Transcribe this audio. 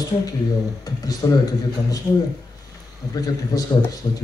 Востоке, я вот представляю, какие там условия. В ракетных войсках, кстати.